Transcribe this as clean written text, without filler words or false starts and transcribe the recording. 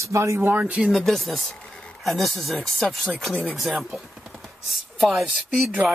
Body warranty in the business, and this is an exceptionally clean example. 5-speed drive.